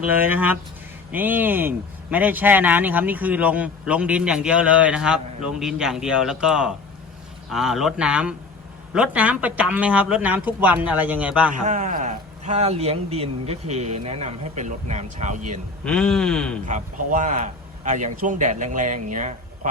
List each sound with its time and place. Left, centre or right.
0.0 s speech: centre
11.5 s a man's voice: right
15.8 s speech: centre
16.6 s a man's voice: right